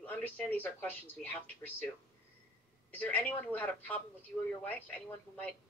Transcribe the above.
You understand these are questions we have to pursue. Is there anyone who had a problem with you or your wife? Anyone who might